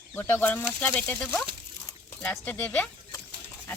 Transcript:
গোটা গরম মশলা বেটে দেবো, লাস্টে দেবে। আর